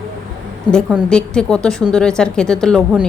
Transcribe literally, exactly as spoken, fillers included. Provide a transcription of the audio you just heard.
দেখুন, দেখতে কত সুন্দর হয়েছে আর খেতে তো লোভনীয়।